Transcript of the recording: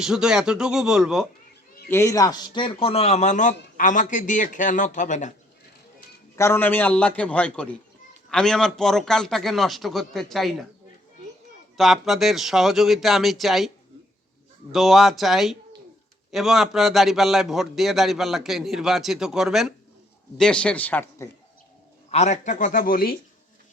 শুধু এতটুকু বলবো, এই রাষ্ট্রের কোনো আমানত আমাকে দিয়ে খেয়ানত হবে না, কারণ আমি আল্লাহকে ভয় করি, আমি আমার পরকালটাকে নষ্ট করতে চাই না। তো আপনাদের সহযোগিতা আমি চাই, দোয়া চাই, এবং আপনারা দাঁড়িপাল্লায় ভোট দিয়ে দাঁড়িপাল্লাকে নির্বাচিত করবেন দেশের স্বার্থে। আর একটা কথা বলি।